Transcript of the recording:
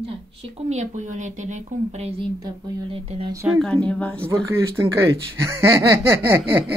Da. Și cum e puiuletele? Cum prezintă puiuletele așa ca nevastă? Văd că ești încă aici.